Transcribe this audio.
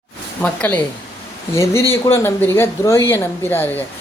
மக்களே, எதிரியை கூட நம்பிருக்க, துரோகியை நம்பிறாருங்க.